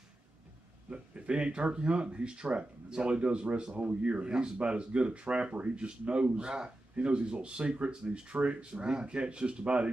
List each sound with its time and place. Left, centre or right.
0.8 s speech: right